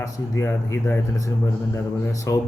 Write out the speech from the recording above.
ഹിദായത്തിന്റെ cinema വരുന്നുണ്ട്. അതുപോലെ.